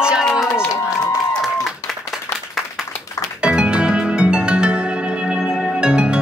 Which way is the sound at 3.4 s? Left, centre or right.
Centre.